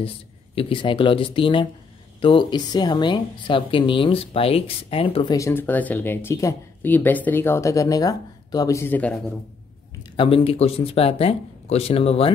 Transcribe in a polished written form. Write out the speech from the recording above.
क्योंकि साइकोलॉजिस्ट तीन है। तो इससे हमें सबके names, bikes and professions पता चल गए, ठीक है। तो ये बेस्ट तरीका होता है करने का, तो आप इसी से करा करो। अब इनके क्वेश्चंस पे आते हैं। Question number 1।